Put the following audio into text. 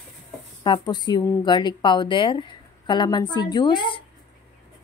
Tapos yung garlic powder, calamansi juice.